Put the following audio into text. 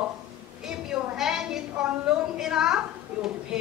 If you hang it on long enough, you